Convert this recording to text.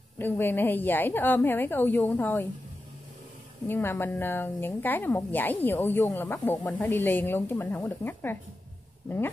Đường viền này thì dễ, nó ôm theo mấy cái ô vuông thôi. Nhưng mà mình những cái nó một dãy nhiều ô vuông là bắt buộc mình phải đi liền luôn, chứ mình không có được ngắt ra. Mình ngắt.